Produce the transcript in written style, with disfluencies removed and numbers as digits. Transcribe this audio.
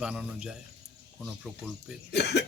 বানানো যায় কোনো প্রকল্পের।